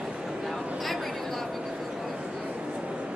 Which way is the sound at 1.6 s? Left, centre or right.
Centre.